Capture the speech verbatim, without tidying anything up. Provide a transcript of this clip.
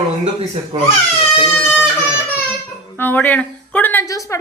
ಒಂದು ಪೀಸ್ ಎತ್ಕೊಳ್ಳೋದು ಕೈಯಲ್ಲಿ ಹಿಡ್ಕೊಂಡು. ಹಾಂ, ಹೊಡೆಯೋಣ ಕೊಡು, ನಾನು ಜ್ಯೂಸ್.